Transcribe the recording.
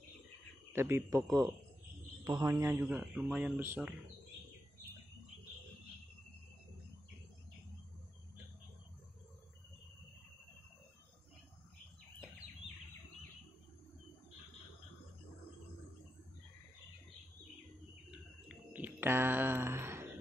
Tapi pokok pohonnya juga lumayan besar. Kita.